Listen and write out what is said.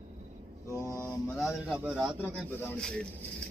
तो महाराज अब रात रा कई बतावणी चाहिए।